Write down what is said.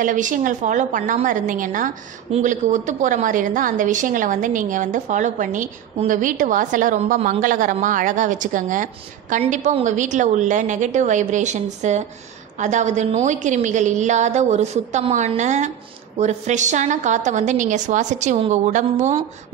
சில விஷயங்கள் ஃபாலோ பண்ணாமல் இருந்தீங்கன்னா, உங்களுக்கு ஒத்து போகிற மாதிரி இருந்தால் அந்த விஷயங்களை வந்து நீங்கள் வந்து ஃபாலோ பண்ணி உங்கள் வீட்டு வாசலை ரொம்ப மங்களகரமாக அழகாக வச்சுக்கோங்க. கண்டிப்பாக உங்கள் வீட்டில் உள்ள நெகட்டிவ் வைப்ரேஷன்ஸு, அதாவது நோய் கிருமிகள் இல்லாத ஒரு சுத்தமான ஒரு ஃப்ரெஷ்ஷான காற்றை வந்து நீங்கள் சுவாசித்து உங்கள் உடம்பும்.